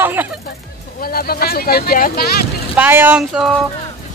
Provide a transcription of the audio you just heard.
Wala bang asukal dyan? Payong, so.